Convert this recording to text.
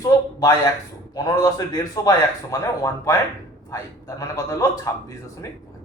By 100, 15 10-এ 150 by 100 মানে 1.5, তার মানে কত হলো? 26.5।